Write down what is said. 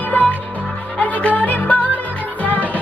아직 우린 모르는 사이.